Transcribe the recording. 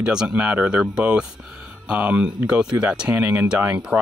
Doesn't matter. They're both go through that tanning and dyeing process.